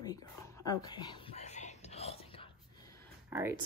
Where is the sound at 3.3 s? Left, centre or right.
Centre.